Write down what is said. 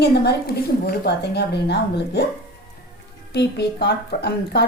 இந்த மாதிரி குடிக்கும்போது பார்த்தீங்க அப்படின்னா உங்களுக்கு பிபி, கார்ட்.